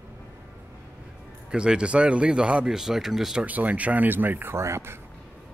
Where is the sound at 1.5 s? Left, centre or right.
Centre.